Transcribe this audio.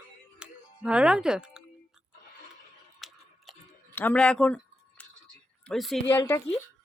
ভালো লাগছে। আমরা এখন ওই সিরিয়ালটা কি?